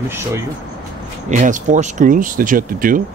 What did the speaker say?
Let me show you. It has 4 screws that you have to do.